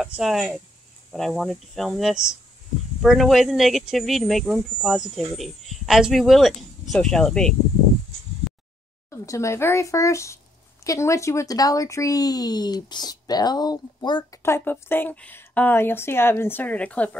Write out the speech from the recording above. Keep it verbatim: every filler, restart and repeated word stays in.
Outside, but I wanted to film this. Burn away the negativity to make room for positivity. As we will it, so shall it be. Welcome to my very first Getting Witchy with the Dollar Tree spell work type of thing. Uh, you'll see I've inserted a clip.